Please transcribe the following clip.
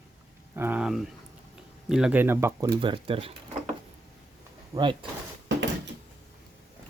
Nilagay na buck converter. Right.